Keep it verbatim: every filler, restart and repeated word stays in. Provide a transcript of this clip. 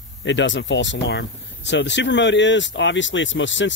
It doesn't false alarm. So the super mode is obviously its most sensitive.